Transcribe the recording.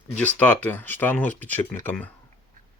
Дістати штангу з підшипниками.